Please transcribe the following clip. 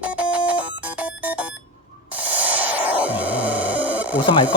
โอ้สมัย